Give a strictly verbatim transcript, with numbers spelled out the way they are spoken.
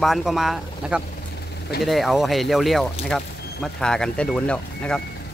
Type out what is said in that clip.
บาลก็มานะครับ ก็จะได้เอาให้เลี้ยวๆนะครับ มาทากันแต่โดนแล้วนะครับ